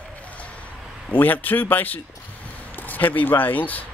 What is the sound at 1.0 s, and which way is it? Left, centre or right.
Speech, left.